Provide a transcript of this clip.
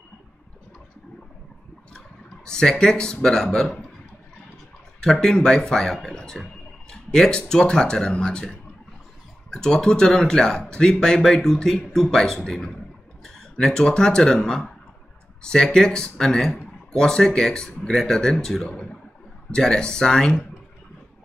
Sec x બરાબર 13/5 આપેલા છે. એક્સ ચોથા ચરણમાં છે. ચોથું ચરણ એટલે આ 3 પાઈ બાય 2થી 2 પાઈ સુધીનું, અને ચોથા ચરણમાં સેક એક્સ અને cosec x greater than 0 હોય, જ્યારે સાઇન.